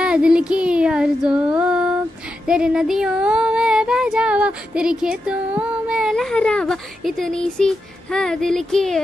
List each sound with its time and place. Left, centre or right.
0.0 s child singing: centre